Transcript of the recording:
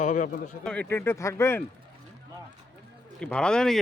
হবে আপনাদের সাথে। এই টেন্টে থাকবেন কি? ভাড়া দেয় নাকি?